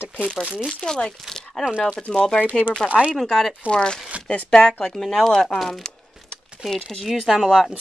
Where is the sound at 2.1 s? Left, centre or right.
Centre.